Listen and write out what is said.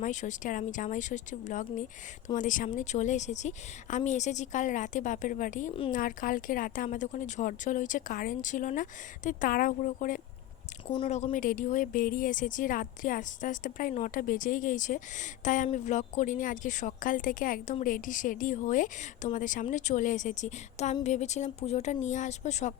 জামাই ষষ্ঠী, আর আমি জামাই ষষ্ঠী ব্লগ নিয়ে তোমাদের সামনে চলে এসেছি। আমি এসেছি কাল রাতে বাপের বাড়ি, আর কালকে রাতে আমাদের ওখানে ঝড় ঝড় হয়েছে, কারেন্ট ছিল না, তাই তাড়াহুড়ো করে কোনো রকমে রেডি হয়ে বেরিয়ে এসেছি। রাত্রি আস্তে আস্তে প্রায় 9টা বেজেই গিয়েছে, তাই আমি ব্লগ করিনি। আজকে সকাল থেকে একদম রেডি সেডি হয়ে তোমাদের সামনে চলে এসেছি। তো আমি ভেবেছিলাম পুজোটা নিয়ে আসবো।